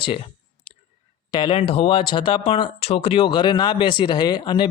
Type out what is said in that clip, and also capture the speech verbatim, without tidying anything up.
છે. ટેલેન્ટ હોવા છતાં પણ છોકરીઓ ઘરે ના બેસી રહે અને.